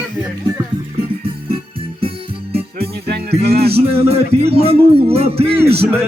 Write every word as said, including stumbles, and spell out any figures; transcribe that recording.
Сьогодні день Ти ж мене підманула, ти ж мене.